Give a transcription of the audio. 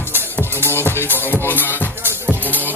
Fuck 'em all day, fuck 'em all night. Fuck 'em all.